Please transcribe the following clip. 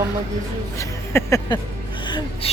Geziyoruz.